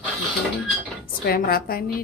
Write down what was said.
Jadi supaya merata ini.